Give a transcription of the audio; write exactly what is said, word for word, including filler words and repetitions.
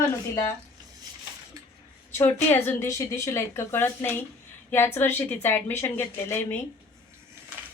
म्हणू तिला. छोटी अजून दिशी दिशीला इतकं कळत नाही. याच वर्षी तिचं ॲडमिशन घेतलेलं आहे मी.